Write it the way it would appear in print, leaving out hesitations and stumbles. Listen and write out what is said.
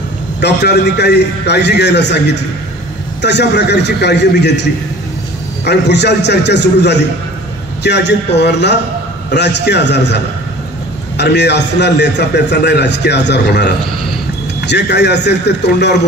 डॉक्टरांनी काही काळजी घ्यायला सांगितली, तशा प्रकारची काळजी मी घेतली आणि खुशाल चर्चा सुरू झाली की अजित पवारला राजकीय आजार झाला. आणि मी असला लेचा पेचा नाही राजकीय आजार होणार, जे काही असेल ते तोंडावर.